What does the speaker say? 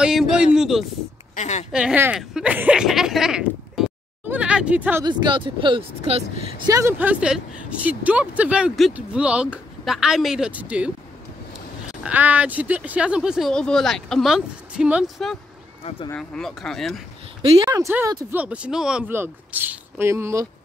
Oyinbo noodles. I want to actually tell this girl to post because she hasn't posted. She dropped a very good vlog that I made her to do. And she hasn't posted in over like a month, 2 months now. I don't know. I'm not counting. But yeah, I'm telling her to vlog, but she don't want to vlog. Oyinbo.